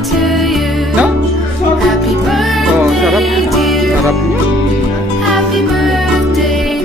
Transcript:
To you. No? Happy Oh, sarap. birthday, dear. Sarap niya. Happy birthday.